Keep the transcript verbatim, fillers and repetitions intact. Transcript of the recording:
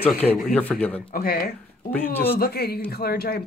It's okay. You're forgiven. Okay. Ooh, But you just- look at you can color a giant.